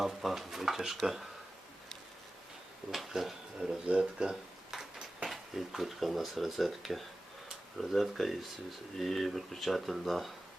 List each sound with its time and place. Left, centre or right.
0.0 s speech: centre
2.9 s speech: centre
5.3 s speech: centre